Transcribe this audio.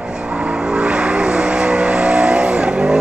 (no speech)